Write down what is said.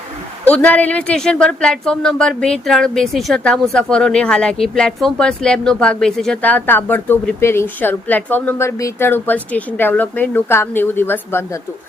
Udhna railway station પર platform number 2, 3 બેસી જતા મુસાફરોને હાલાકી. પ્લેટફોર્મ પર સ્લેબનો ભાગ બેસી જતા તાબડતોબ રિપેરિંગ શરૂ. પ્લેટફોર્મ નંબર 2, 3 ઉપર સ્ટેશન ડેવલપમેન્ટનું કામ 90 દિવસ બંધ હતું.